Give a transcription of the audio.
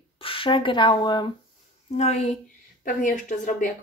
Przegrały. No i pewnie jeszcze zrobię.